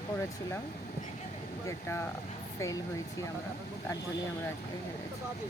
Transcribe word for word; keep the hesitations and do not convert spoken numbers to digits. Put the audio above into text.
করেছিলাম, যেটা ফেল হয়েছি আমরা, তার জন্যই আমরা আজকে হেরেছি।